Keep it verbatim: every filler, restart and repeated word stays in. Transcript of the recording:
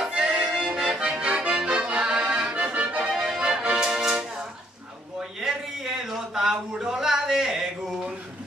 Zen mexikanitoak. Hau Goierri edo ta Urola degun.